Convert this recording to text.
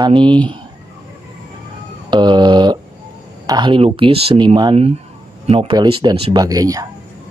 Ahli lukis, seniman, novelis, dan sebagainya.